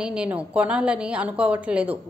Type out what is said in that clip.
నేను కొనాలని అనుకోవట్లేదు.